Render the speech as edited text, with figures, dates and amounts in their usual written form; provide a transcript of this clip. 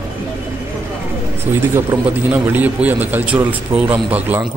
So இதுக்கப்புறம் பார்த்தீங்கன்னா வெளியே போய் அந்த கல்ச்சுரல்ஸ் ப்ரோக்ராம் பார்க்கலாம்.